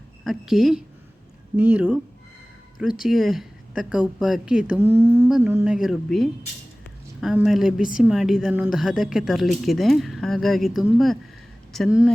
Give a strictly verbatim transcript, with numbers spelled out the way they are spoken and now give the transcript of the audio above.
ಅಕ್ಕಿ, ನೀರು, ರುಚಿಗೆ ತಕ್ಕ ಉಪ್ಪು ಹಾಕಿ ತುಂಬ ನುಣ್ಣಗೆ ರುಬ್ಬಿ, ಆಮೇಲೆ ಬಿಸಿ ಮಾಡಿ ಇದನ್ನೊಂದು ಹದಕ್ಕೆ ತರಲಿಕ್ಕಿದೆ. ಹಾಗಾಗಿ ತುಂಬ ಚೆನ್ನಾಗಿ.